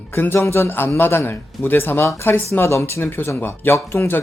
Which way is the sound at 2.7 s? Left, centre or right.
Left.